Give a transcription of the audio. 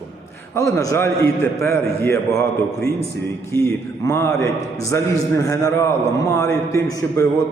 Але, на жаль, і тепер є багато українців, які марять залізним генералом, марять тим, щоб от.